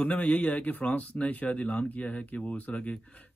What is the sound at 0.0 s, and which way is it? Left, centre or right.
Speech, left.